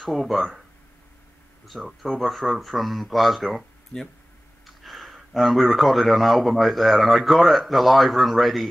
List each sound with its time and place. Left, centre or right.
0.0 s speech: centre
1.7 s speech: centre
4.6 s speech: centre